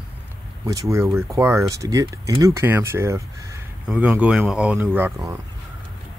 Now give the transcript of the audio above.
which will require us to get a new camshaft, and we're going to go in with all new rocker arm.